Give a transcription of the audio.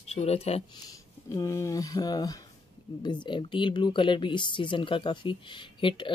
खूबसूरत है। Teal blue colour भी इस सीज़न का काफ़ी हिट।